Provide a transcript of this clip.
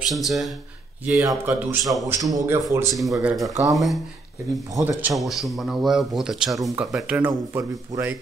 Option है। ये आपका दूसरा वॉशरूम हो गया, फॉल सीलिंग वगैरह का काम है। ये भी बहुत अच्छा वॉशरूम बना हुआ है और बहुत अच्छा रूम का पैटर्न है। ऊपर भी पूरा एक।